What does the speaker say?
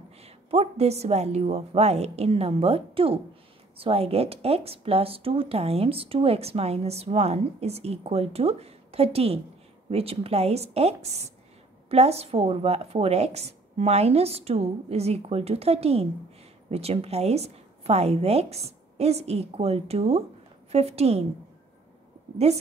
Put this value of y in number 2. So I get x plus 2 times 2x minus 1 is equal to 13, which implies x plus 4x minus 2 is equal to 13, which implies 5x is equal to 15. This